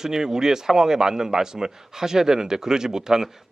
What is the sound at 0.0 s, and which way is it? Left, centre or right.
A man's voice, centre.